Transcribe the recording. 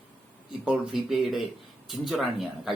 ഇപ്പോൾ CPIയുടെ ചിഞ്ചുറാണിയാണ്.